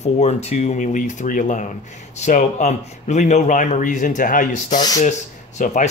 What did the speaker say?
4 and 2, and we leave 3 alone. So really no rhyme or reason to how you start this. So if I